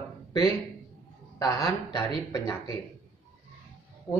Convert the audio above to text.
Lebih tahan dari penyakit.